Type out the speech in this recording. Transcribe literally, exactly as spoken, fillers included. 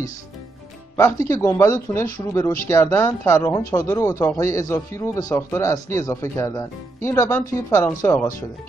وقتی که گنبد و تونل شروع به رشد کردن، طراحان چادر و اتاق‌های اضافی رو به ساختار اصلی اضافه کردن. این روند توی فرانسه آغاز شده.